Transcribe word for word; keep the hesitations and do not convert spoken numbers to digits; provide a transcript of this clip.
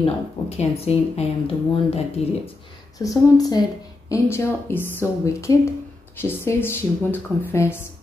Up, okay, and saying, "I am the one that did it." So someone said, "Angel is so wicked. She says she won't confess.